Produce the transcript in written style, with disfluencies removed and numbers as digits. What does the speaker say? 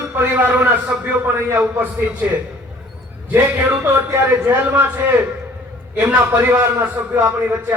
પરિવારોના સભ્યો પણ અહીંયા ઉપસ્થિત છે. જે ખેડૂતો અત્યારે જેલમાં છે એમના પરિવારના સભ્યો આપણી વચ્ચે.